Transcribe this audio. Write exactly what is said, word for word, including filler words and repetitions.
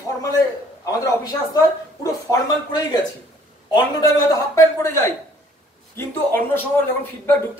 ফর্মালে আমাদের অফিসে আসতে হয়, পুরো ফর্মাল পরেই গেছি। অন্য টাইমে হয়তো হাফ প্যান্ট পরে যাই, কিন্তু অন্য সময় যখন ফিডব্যাক ঢুকতে।